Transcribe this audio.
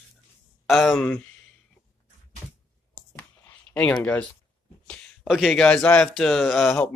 Hang on, guys. Okay, guys, I have to help.